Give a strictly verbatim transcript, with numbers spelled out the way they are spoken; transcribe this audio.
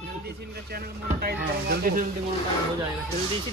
जल्दी से इनका चैनल मोनेटाइज करवा हाँ जल्दी से दो। जल्दी मोनेटाइज हो जाएगा जल्दी से।